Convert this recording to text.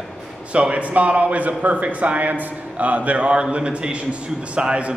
So it's not always a perfect science. There are limitations to the size of